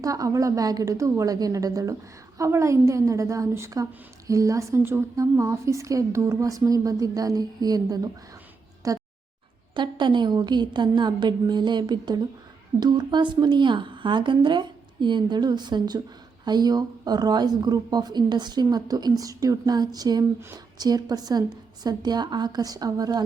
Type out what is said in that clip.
ಅವಳ ಬ್ಯಾಗ್ ಹಿಡಿದು ಒಳಗೆ ನಡೆದಳು. ಅವಳ ಹಿಂದೆ ನಡೆದ ಅನುಷ್ಕಾ, ಇಲ್ಲ ಸಂಜು, ನಮ್ಮ ಆಫೀಸ್ಗೆ ದೂರ್ವಾಸ್ ಮುನಿ ಬಂದಿದ್ದಾನೆ ಎಂದನು. ತಟ್ಟನೆ ಹೋಗಿ ತನ್ನ ಬೆಡ್ ಮೇಲೆ ಬಿದ್ದಳು. ದೂರ್ವಾಸ್ ಮುನಿಯಾ? ಹಾಗಂದ್ರೆ? ಎಂದಳು ಸಂಜು. ಅಯ್ಯೋ, Royce group of industry ಮತ್ತು ಇನ್ಸ್ಟಿಟ್ಯೂಟ್ನ ಚೇರ್ಪರ್ಸನ್. ಸದ್ಯ ಆಕರ್ಷ್ ಅವರ.